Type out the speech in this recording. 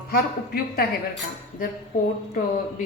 फार उपयुक्त आहे बरं का. जर पोट.